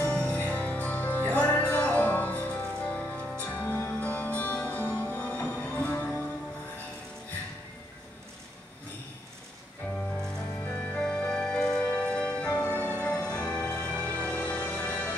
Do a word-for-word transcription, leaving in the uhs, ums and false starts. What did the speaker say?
Your love to me.